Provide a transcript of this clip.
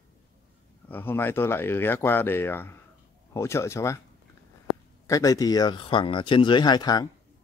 Hôm nay tôi lại ghé qua để hỗ trợ cho bác. Cách đây thì khoảng trên dưới 2 tháng.